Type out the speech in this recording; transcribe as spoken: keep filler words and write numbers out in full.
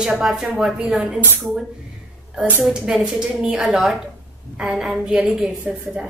Apart from what we learned in school. Uh, so it benefited me a lot, and I'm really grateful for that.